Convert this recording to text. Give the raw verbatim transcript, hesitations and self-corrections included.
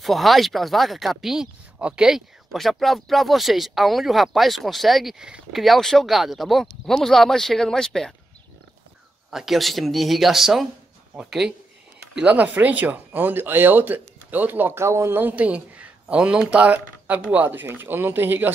Forragem para as vacas, capim, ok? Mostrar para vocês aonde o rapaz consegue criar o seu gado, tá bom? Vamos lá, mas chegando mais perto. Aqui é o sistema de irrigação, ok? E lá na frente, ó, onde é outro, é outro local onde não tem, onde não tá aguado, gente, onde não tem irrigação.